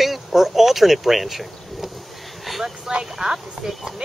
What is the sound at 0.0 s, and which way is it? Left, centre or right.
Speech, centre.